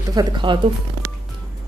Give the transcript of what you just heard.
दफ़ा दिखा दो।